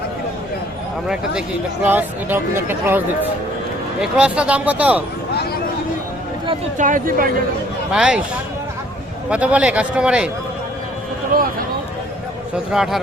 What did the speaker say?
আমরা একটা দেখি, এটা ক্রস, এটাও কিন্তু একটা ক্রস দিচ্ছি। এই ক্রসটার দাম কত? এটা তো চাইছি 22,000। 22। কত বলে কাস্টমারে? 17-18। 17-18।